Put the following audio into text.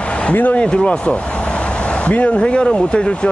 민원이 들어왔어. 민원 해결은 못 해줄지.